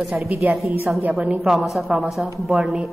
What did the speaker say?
पछाडि विद्यार्थी संख्या पनि क्रमशः क्रमशः बढ्ने।